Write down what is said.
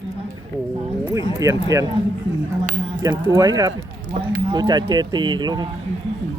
โอ้ยเปลี่ยนตัวครับ ดูจากเจตีอีกลูก